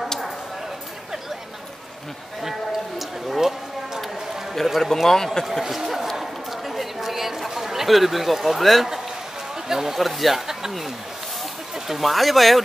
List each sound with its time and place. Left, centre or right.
3.3 s a sound: centre
4.7 s a man's voice: centre
5.4 s speech: centre
6.1 s chatter: centre
9.7 s speech: centre
9.9 s speech: centre
10.3 s speech: centre
12.0 s speech: centre